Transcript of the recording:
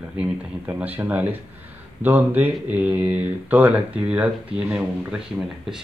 Los límites internacionales, donde toda la actividad tiene un régimen especial.